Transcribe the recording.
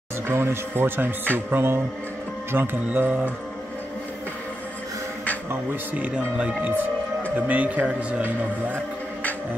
Grownish 4x2 promo, Drunk in Love. We see them like it's the main characters are, you know, black.